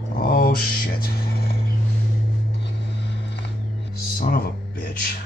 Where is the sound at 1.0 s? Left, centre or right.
Left.